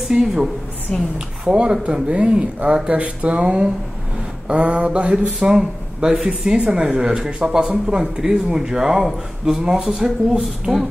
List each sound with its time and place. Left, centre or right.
0.1 s speech: centre
5.6 s speech: centre